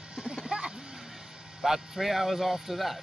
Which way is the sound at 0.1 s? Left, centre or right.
Right.